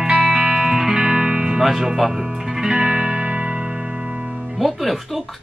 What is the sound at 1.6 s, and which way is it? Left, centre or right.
Music, centre.